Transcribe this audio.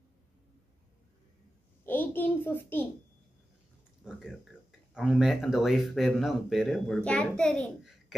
1815. Okay okay okay. அவங்க அந்த wife பேருன்னா அவங்க பேர், முழு பேர்? கேத்தரின்.